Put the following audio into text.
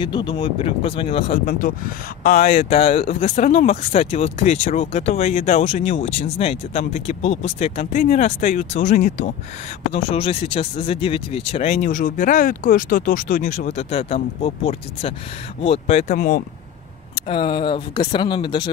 Еду, думаю, позвонила husband у. А это, в гастрономах, кстати, вот к вечеру готовая еда уже не очень, знаете, там такие полупустые контейнеры остаются, уже не то. Потому что уже сейчас за 9 вечера, и они уже убирают кое-что, то, что у них же вот это там портится. Вот, поэтому в гастрономе даже.